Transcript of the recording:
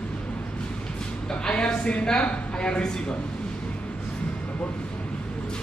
IR sender, IR receiver. তারপর।